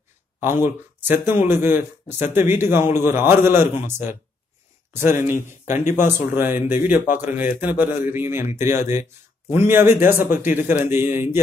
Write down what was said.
அவங்க செத்தவங்களுக்கு, செத்த வீட்டுக்கு அவங்களுக்கு ஒரு ஆறுதலாக இருக்கணும் சார். சார், நீ கண்டிப்பாக சொல்கிறேன், இந்த வீடியோ பார்க்குறவங்க எத்தனை பேர் இருக்கிறீங்கன்னு எனக்கு தெரியாது. உண்மையாகவே தேசபக்தி இருக்கிற இந்த இந்திய.